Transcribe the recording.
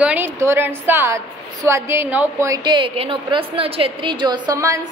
ગણિત ધોરણ 7, સ્વાધ્યાય 9.1, એનો પ્રશ્ન છે ત્રીજો, સમાન.